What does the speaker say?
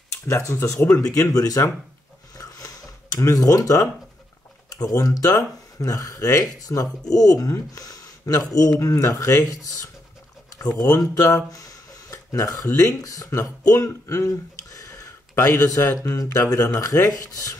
Lasst uns das Rubbeln beginnen, würde ich sagen. Wir müssen runter, runter, nach rechts, nach oben, nach oben, nach rechts, runter, nach links, nach unten, beide Seiten, da wieder nach rechts.